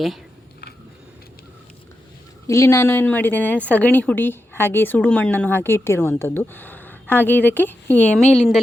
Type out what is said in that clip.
ಇಲ್ಲಿ ನಾನು ಏನು ಮಾಡಿದ್ದೇನೆ, ಸಗಣಿ ಹುಡಿ ಹಾಗೆ ಸುಡು ಮಣ್ಣನ್ನು ಹಾಕಿ ಇಟ್ಟಿರುವಂಥದ್ದು. ಹಾಗೆ ಇದಕ್ಕೆ ಮೇಲಿಂದ.